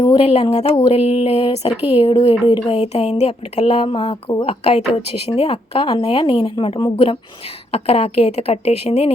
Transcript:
ఊరు వెళ్ళాను కదా, ఊరు వెళ్ళేసరికి 7, 7:20 అయితే అయింది. అప్పటికల్లా మాకు అక్క అయితే వచ్చేసింది. అక్క, అన్నయ్య, నేను అనమాట, ముగ్గురం. అక్క రాఖీ అయితే కట్టేసింది.